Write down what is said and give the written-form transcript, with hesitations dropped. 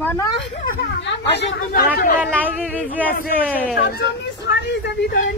রাকিবা লাইভে বিজি আছে। সরি যে ভিতরে।